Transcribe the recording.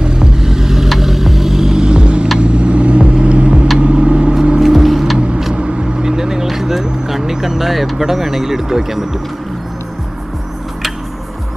പിന്നെ നിങ്ങൾക്കിത് കണ്ണി കണ്ട എവിടെ വേണമെങ്കിലും എടുത്തു വയ്ക്കാൻ പറ്റും.